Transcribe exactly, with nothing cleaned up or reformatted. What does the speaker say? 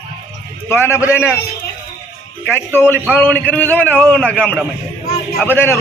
તો આના બધાને કાંઈક તો ઓલી ફાળવણી કરવી જોઈએ ને હવના ગામડામાં આ બધાને.